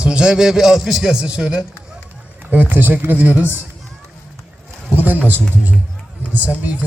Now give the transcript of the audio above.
Tuncay Bey'e bir alkış gelsin şöyle. Evet, teşekkür ediyoruz. Bunu ben mi açayım Tuncay? Yani sen bir ilk